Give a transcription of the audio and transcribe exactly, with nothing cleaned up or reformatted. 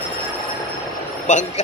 Bangka.